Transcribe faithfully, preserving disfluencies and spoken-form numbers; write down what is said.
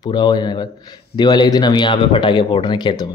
पूरा हो जाने के बाद दिवाली के दिन हम यहाँ पे पटाखे फोड़ रहे हैं खेतों में।